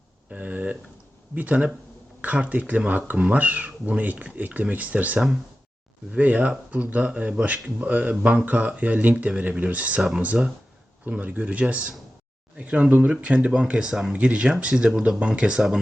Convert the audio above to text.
Bir tane kart ekleme hakkım var. Bunu eklemek istersem veya burada bankaya link de verebiliriz hesabımıza. Bunları göreceğiz. Ekranı dondurup kendi banka hesabımı gireceğim. Siz de burada banka hesabını